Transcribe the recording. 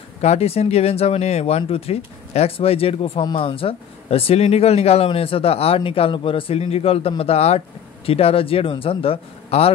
Cartesian given छ भने 1 2 3 XYZ को फर्ममा हुन्छ र सिलिन्ड्रिकल निकाल्नु भनेको छ त आर निकाल्नु पर्यो। सिलिन्ड्रिकल त आर, थिटा र जेड हुन्छ नि त। आर.